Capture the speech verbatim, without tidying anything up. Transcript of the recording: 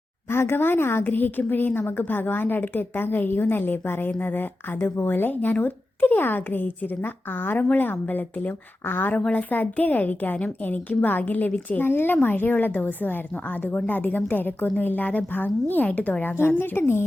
ഭഗവാൻ ആഗ്രഹിക്കുമ്പോഴേ നമുക്ക് ഭഗവാന്റെ അടുത്ത് എത്താൻ കഴിയൂന്നല്ലേ പറയുന്നത്. അതുപോലെ ഞാൻ ഒത്തിരി ആഗ്രഹിച്ചിരുന്ന ആറന്മുള അമ്പലത്തിലും ആറന്മുള സദ്യ കഴിക്കാനും എനിക്കും ഭാഗ്യം ലഭിച്ചേ. നല്ല മഴയുള്ള ദിവസമായിരുന്നു. അതുകൊണ്ട് അധികം തിരക്കൊന്നും ഇല്ലാതെ ഭംഗിയായിട്ട് തൊഴാൻ സാധിച്ചു. എന്നിട്ട്.